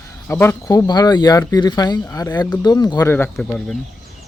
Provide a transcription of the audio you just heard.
আবার খুব ভালো এয়ার পিউরিফাইং, আর একদম ঘরে রাখতে পারবেন।